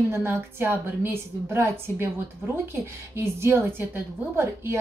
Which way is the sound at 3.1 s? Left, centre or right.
Right.